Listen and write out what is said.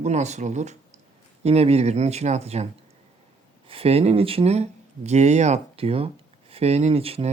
Bu nasıl olur? Yine birbirinin içine atacağım. F'nin içine G'yi at diyor. F'nin içine.